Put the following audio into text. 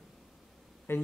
And